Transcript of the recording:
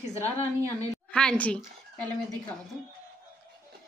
खिजरा रानी आने। हाँ जी। पहले मैं दिखा दूँ।